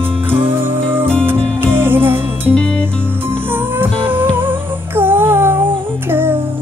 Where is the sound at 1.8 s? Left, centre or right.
Right.